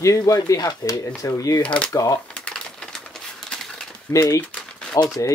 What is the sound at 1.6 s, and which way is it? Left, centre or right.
Speech, centre.